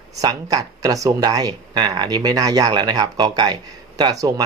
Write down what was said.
สังกัดกระทรวงใดอันนี้ไม่น่ายากแล้วนะครับกไก่กระทรวงม